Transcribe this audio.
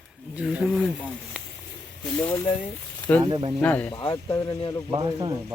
బాగా వస్తుంది.